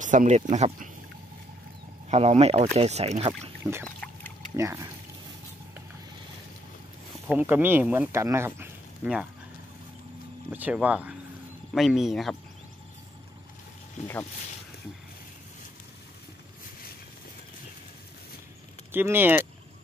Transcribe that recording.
สำเร็จนะครับ ถ้าเราไม่เอาใจใส่นะครับนี่ครับ เนี่ย ผมก็มีเหมือนกันนะครับเนี่ย ไม่ใช่ว่า ไม่มีนะครับ นี่ครับ คลิปนี้